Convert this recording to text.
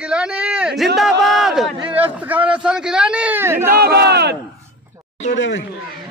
गिलानी जिंदाबाद। पीर इफ्तिखार हसन गिलानी जिंदाबाद।